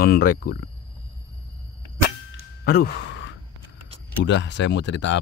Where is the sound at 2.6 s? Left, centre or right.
Left.